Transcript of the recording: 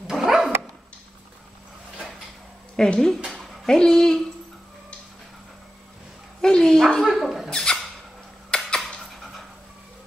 Μπράβο. Έλη, Έλη. Έλη. Μπράβο η κοπέλα.